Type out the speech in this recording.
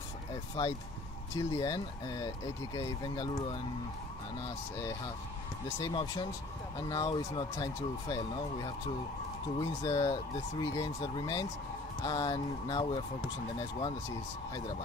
A fight till the end. ATK Bengaluru and us have the same options, and now it's not time to fail. No, we have to win the three games that remains, and now we are focused on the next one, that is Hyderabad.